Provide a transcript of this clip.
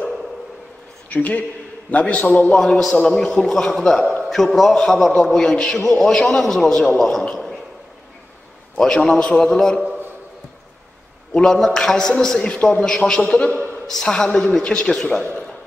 Chunki Nabiy sollallohu alayhi vasallamning xulqi haqida ko'proq xabardor bo'lgan kishi bu Oysha onamiz roziyallohu anha. Oysha onamiz so'radilar, ularni qaysinisi iftorni shoshiltirib, saharligini kechga suradi?